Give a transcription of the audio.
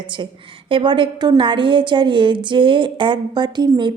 এবার একটু নাড়িয়ে চাড়িয়ে যে এক বাটি।